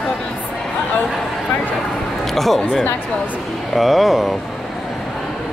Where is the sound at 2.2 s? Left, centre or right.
Centre.